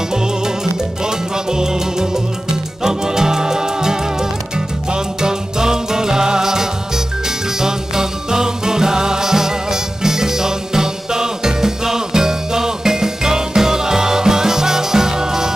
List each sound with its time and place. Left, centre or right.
1.0 s music: right